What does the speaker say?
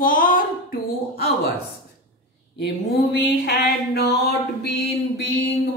For 2 hours. A movie had not been being.